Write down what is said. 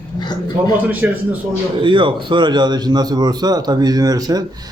Formatın içerisinde soru yok. Yok, soracağız için nasip olursa tabii izin verirseniz.